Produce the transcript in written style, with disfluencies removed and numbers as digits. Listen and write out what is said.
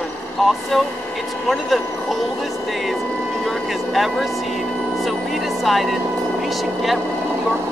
Also, it's one of the coldest days New York has ever seen, so we decided we should get with New York.